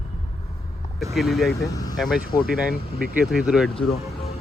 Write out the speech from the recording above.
केलेली आहे इथे MH 49 BK 3080.